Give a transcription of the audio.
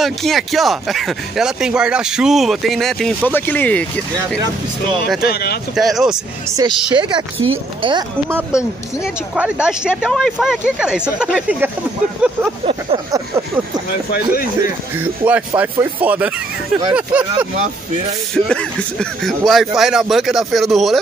Banquinha aqui, ó. Ela tem guarda-chuva, tem, né? Tem todo aquele... Tem até a pistola. Você chega aqui, é uma banquinha de qualidade. Tem até um Wi-Fi aqui, cara. Você tá ligado? Wi-Fi 2G. O Wi-Fi foi foda, né? Wi-Fi numa feira. O Wi-Fi na banca da Feira do Rolo.